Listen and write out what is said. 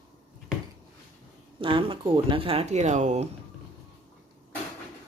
น้ำมะกรูดนะคะที่เรา